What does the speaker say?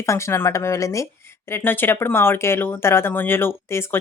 Function అనమాట మేము వెళ్ళింది. రిటర్న్ వచ్చేటప్పుడు మామిడికాయలు, తర్వాత ముంజలు.